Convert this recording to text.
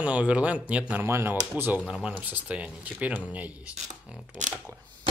На Overland нет нормального кузова в нормальном состоянии. Теперь он у меня есть. Вот такой.